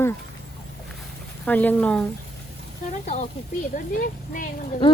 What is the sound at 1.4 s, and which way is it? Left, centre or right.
Speech, centre.